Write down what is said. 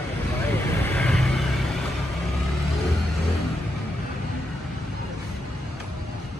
(no speech)